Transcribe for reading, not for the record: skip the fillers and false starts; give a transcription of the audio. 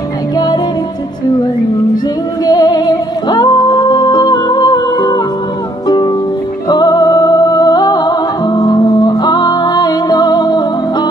I got addicted to a losing game. Oh, oh, oh, all I know.